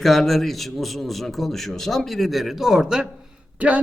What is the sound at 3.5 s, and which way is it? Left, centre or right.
Speech, right.